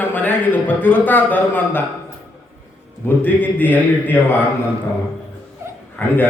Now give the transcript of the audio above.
ನಮ್ಮ ಮನ್ಯಾಗ ಇದು ಪತಿವ್ರತ ಧರ್ಮ ಅಂದ. ಬುದ್ಧಿ ಗಿದ್ದಿ ಎಲ್ಲಿಟ್ಟಿಯವ ಅಂದಂತವ. ಹಂಗ.